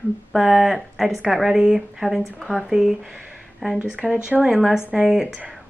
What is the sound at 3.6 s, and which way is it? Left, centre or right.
A woman's voice, centre.